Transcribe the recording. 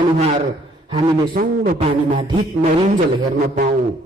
अनुहार हामीले सङ्लो पानीमा धित मरिन्जल हेर्न पाऊँ।